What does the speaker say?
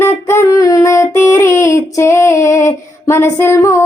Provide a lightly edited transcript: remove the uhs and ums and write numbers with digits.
നിനക്കന്ന് തിരിച്ചേ മനസ്സിൽ.